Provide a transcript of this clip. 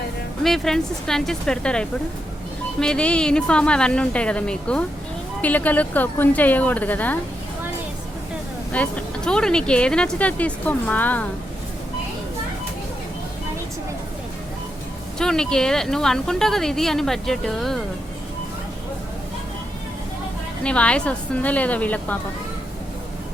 మీ friends scrunchies పెడతారా ఇప్పుడు? మీది యూనిఫామ్ అవన్నీ ఉంటాయి కదా మీకు. పిలకలు కుంచె వేయకూడదు కదా. చూడు, నీకు ఏది నచ్చితే అది తీసుకోమ్మా. చూడు, నీకు ఏ నువ్వు అనుకుంటావు కదా ఇది అని బడ్జెట్. నీ వాయిస్ వస్తుందో లేదో వీళ్ళకి పాపం.